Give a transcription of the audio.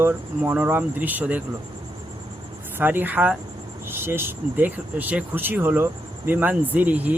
মনোরম দৃশ্য দেখল। ফারিহা, সে খুশি হলো, বিমানজিরিহি।